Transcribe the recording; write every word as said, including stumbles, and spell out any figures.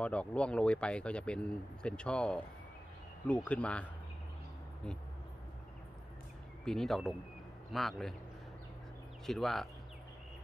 อดอกร่วงโรยไปก็จะเป็นเป็นช่อ ลูกขึ้นมา นี่ ปีนี้ดอกดกมากเลย คิดว่า